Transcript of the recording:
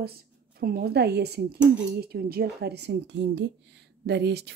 Frumos, da, se întinde, este un gel care se întinde, dar este.